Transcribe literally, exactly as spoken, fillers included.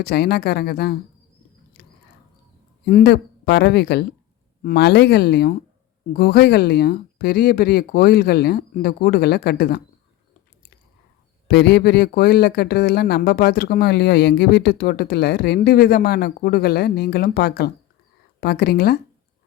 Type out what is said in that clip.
சைனாக்காரங்க தான். இந்த பறவைகள் மலைகள்லேயும் குகைகள்லேயும் பெரிய பெரிய கோயில்கள்லையும் இந்த கூடுகளை கட்டுதான். பெரிய பெரிய கோயிலில் கட்டுறதெல்லாம் நம்ம பார்த்துருக்கோமோ இல்லையோ, எங்கள் வீட்டு தோட்டத்தில் ரெண்டு விதமான கூடுகளை நீங்களும் பார்க்கலாம். பார்க்குறீங்களா?